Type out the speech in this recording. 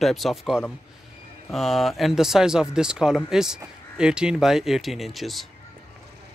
Types of column, and the size of this column is 18 by 18 inches.